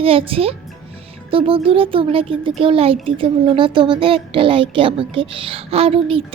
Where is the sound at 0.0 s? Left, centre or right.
Right.